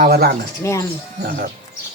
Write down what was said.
วัดบ้านนะ แม่น นะครับ